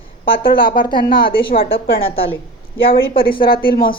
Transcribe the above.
पात्र लाभार्थ्यांना आदेश वाटप करण्यात आले. यावेळी परिसरातील.